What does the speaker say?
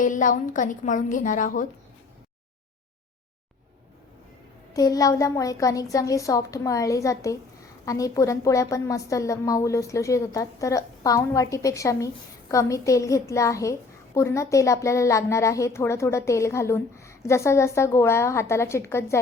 तेल लावून कणिक मळून घेणार आहोत. तेल लावल्यामुळे कणिक चांगली सॉफ्ट मळली जाते आणि पुरणपोळ्या पण मस्त मऊ लुसलुशीत होतात. तर पाऊण वाटीपेक्षा मी कमी तेल घेतलं आहे. पूर्ण तेल आपल्याला लागणार आहे. थोडं थोडं तेल घालून जसा जसा गोळा हाताला चिटकत जाईल.